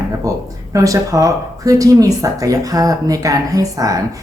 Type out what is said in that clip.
ระบบ โดยเฉพาะพืชที่มีศักยภาพในการให้สาร